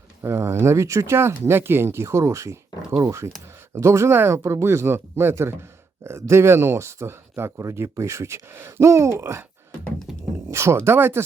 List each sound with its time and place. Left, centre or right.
0.2 s speech: right
10.1 s a sound: centre
10.5 s speech: right